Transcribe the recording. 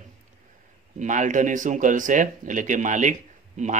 માલધણી શું કરશે? એટલે કે માલિક.